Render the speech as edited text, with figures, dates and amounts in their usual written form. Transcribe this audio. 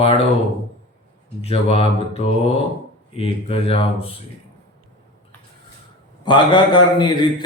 સરવાળો, જવાબ તો એક જ આવશે. ભાગાકારની રીતે.